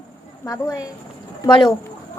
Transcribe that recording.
বাবু বলো।